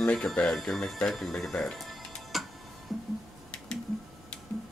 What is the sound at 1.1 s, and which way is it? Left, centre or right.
Music, centre.